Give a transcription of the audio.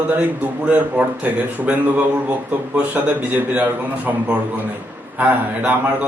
তারিখ দুপুরের পর থেকে শুভেন্দুবাবুর বক্তব্যের সাথে বিজেপির আর কোনো সম্পর্ক নেই। হ্যাঁ, এটা আমার।